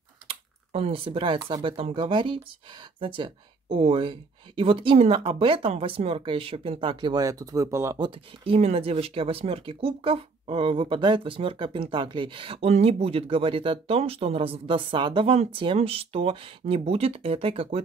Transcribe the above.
Он не собирается об этом говорить. Знаете, ой. И вот именно об этом восьмерка еще пентакливая тут выпала. Вот именно, девочки, о восьмерке кубков выпадает восьмерка пентаклей. Он не будет говорить о том, что он раздосадован тем, что не будет этой какой-то.